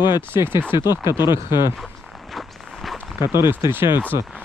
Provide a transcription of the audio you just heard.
Бывает всех тех цветов, которые встречаются.